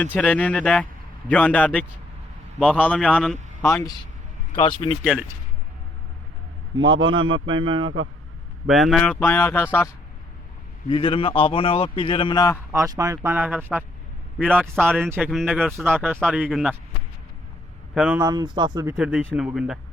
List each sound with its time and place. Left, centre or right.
0.1 s a man's voice: centre
7.0 s speech: centre
8.6 s a man's voice: centre
10.8 s a man's voice: centre
12.7 s a man's voice: centre
17.9 s speech: centre
18.9 s a man's voice: centre